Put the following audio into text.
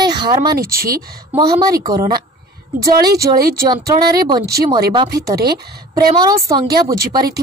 ହାର ମାନିଛି ମହାମାରୀ କରୋନା। ଜଳି ଜଳି ଯନ୍ତ୍ରଣାରେ ବଞ୍ଚି ମରିବା ଭିତରେ ପ୍ରେମର ସଂଜ୍ଞା ବୁଝିପାରିଥିବା।